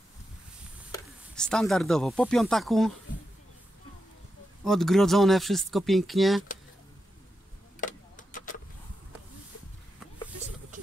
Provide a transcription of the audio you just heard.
Standardowo po piątaku. Odgrodzone wszystko pięknie.